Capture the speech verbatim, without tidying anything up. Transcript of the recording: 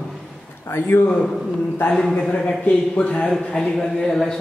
यो तालिम केन्द्रका केही कोठाहरू खाली गरेर यसलाई।